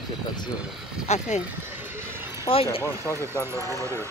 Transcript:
Accettazione. Ah sì. Poi Cioè, mo non so se danno il numero.